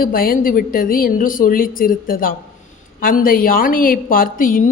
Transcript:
பயந்துவிட்டது என்று சொல்லிச் சிரித்ததாம். அந்த யானையைப் பார்த்து.